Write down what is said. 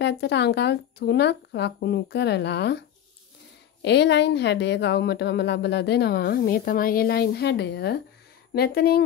පැත්තට අඟල් 3ක් ලකුණු කරලා ඒ ලයින් හැඩය ගවුමට මම ලබලා දෙනවා. මේ තමයි ඒ ලයින් හැඩය. මෙතනින්.